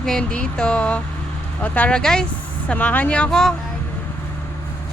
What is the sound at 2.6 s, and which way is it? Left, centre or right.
Speech, centre.